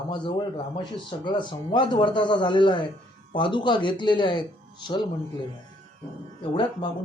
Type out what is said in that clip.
रामाजवळ रामाशी सगळा संवाद भरताचा झालेला आहे, पादुका घेतलेल्या आहेत, चल म्हटलेलं आहे. एवढ्यात मागून.